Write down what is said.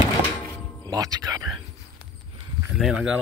Lots of copper. And then I got